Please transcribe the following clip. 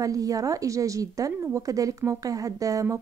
اللي هي رائجة جدا، وكذلك موقع هذا.